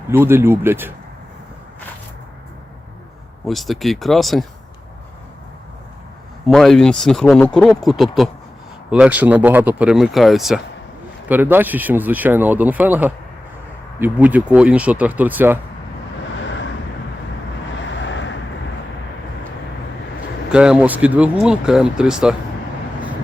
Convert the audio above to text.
Люди люблять. Ось такий красень. Має він синхронну коробку, тобто легше набагато перемикаються передачі, чим звичайного Донфенга і будь-якого іншого тракторця. КМовський двигун, КМ 300.